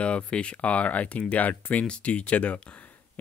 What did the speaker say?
Fish are, I think they are twins to each other.